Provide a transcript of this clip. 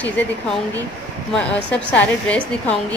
चीज़ें दिखाऊंगी, सब सारे ड्रेस दिखाऊंगी।